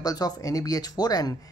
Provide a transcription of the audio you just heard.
Of NaBH4 and